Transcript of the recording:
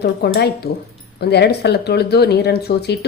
ತೊಳ್ಕೊಂಡಾಯಿತು. ಒಂದೆರಡು ಸಲ ತೊಳೆದು ನೀರನ್ನು ಸೋಸಿ.